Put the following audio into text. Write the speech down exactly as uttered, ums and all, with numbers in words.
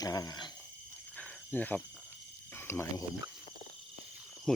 อ่า นี่นะครับ หมายของผม